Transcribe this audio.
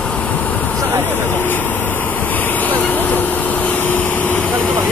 上个月才装。